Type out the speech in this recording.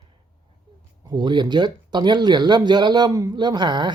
โหเหรียญเยอะ ตอนนี้เหรียญเริ่มเยอะแล้วเริ่มหา